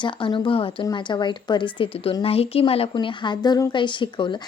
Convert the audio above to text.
माझ्या अनुभवातून, माझ्या वाईट परिस्थितीतून, नाही की मला कुणी हात धरून काही शिकवलं.